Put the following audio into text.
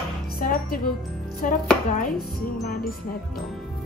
Sarap to guys, yung radish na ito.